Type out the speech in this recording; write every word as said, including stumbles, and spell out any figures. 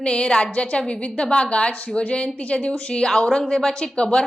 राज्याच्या विविध भागात शिवजयंतीच्या दिवशी औरंगजेबाची कबर.